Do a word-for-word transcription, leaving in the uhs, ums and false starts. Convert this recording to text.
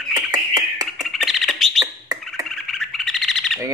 Anh.